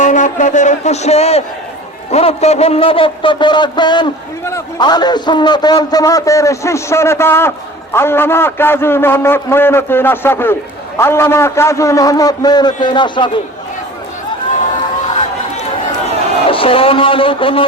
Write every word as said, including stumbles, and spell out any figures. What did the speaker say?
আপনাদের উদ্দেশ্যে গুরুত্বপূর্ণ বক্তব্য রাখবেন আহলে সুন্নাত ওয়াল জামাতের শীর্ষ নেতা আল্লামা কাজী মোহাম্মদ মঈনুদ্দিন আশরাফি, আল্লামা কাজী মোহাম্মদ মঈনুদ্দিন আশরাফি। আসসালামু আলাইকুম।